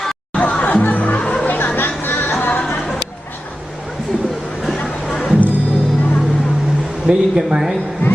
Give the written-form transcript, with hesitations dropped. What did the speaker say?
ได้ยินกันไหม